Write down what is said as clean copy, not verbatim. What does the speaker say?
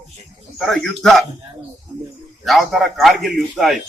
ಒಂಥರ ಯುದ್ಧ, ಯಾವ ತರ ಕಾರ್ಗಿಲ್ ಯುದ್ಧ ಆಯ್ತು.